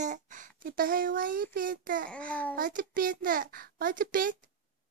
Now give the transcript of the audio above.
嘴巴还歪一边的，歪这边的，歪这边。